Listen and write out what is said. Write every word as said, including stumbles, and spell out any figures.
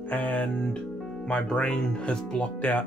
and my brain has blocked out.